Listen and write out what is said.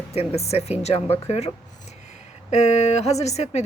Hissettiğimde size fincan bakıyorum. Hazır hissetmediğim.